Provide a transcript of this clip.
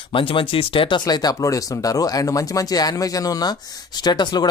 మంచి మంచి స్టేటస్లు అయితే అప్లోడ్ చేస్తుంటారు. అండ్ మంచి మంచి యానిమేషన్ ఉన్న స్టేటస్లు కూడా.